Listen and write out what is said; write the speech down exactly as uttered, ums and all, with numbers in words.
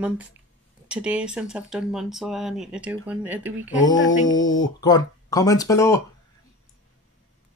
Month today since I've done one, so I need to do one at the weekend, I think. Oh, go on. Comments below.